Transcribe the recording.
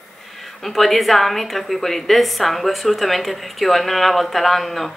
Un po' di esami, tra cui quelli del sangue, assolutamente, perché io almeno una volta l'anno.